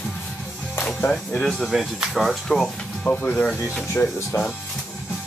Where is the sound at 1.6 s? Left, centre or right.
Centre.